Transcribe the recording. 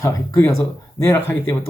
거기 가서 내락하기 때문에.